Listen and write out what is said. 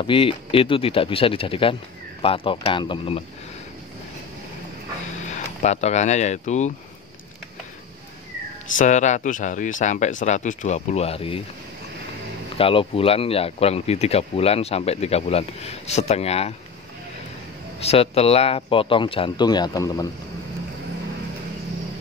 Tapi itu tidak bisa dijadikan patokan, teman-teman. Patokannya yaitu 100 hari sampai 120 hari. Kalau bulan ya kurang lebih 3 bulan sampai 3 bulan setengah setelah potong jantung ya teman-teman.